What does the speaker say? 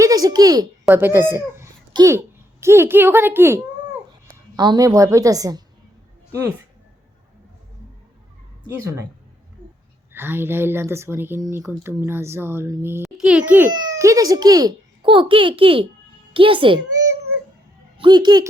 কি দেখছো? কি ভয় পাইতেছে? কি কি কি ওখানে কি? আমার মেয়ে ভয় পাইতেছে। কি কিছু নাই। লা ইলাহা ইল্লা আনতা সুবহানাকা ইন্নী কুনতু মিনাজ জালিমিন। কি কি কি দেখছো? কি কো কি কি কি আছে? কি কি?